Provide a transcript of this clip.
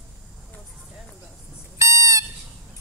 Ovo sa strane dosta.